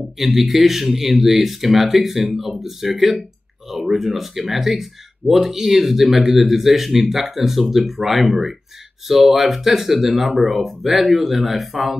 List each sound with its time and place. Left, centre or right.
0.2 s speech: centre